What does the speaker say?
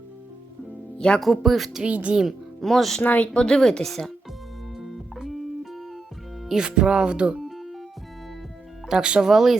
Я купив твій дім, можеш навіть подивитися. І вправду. Так що вали.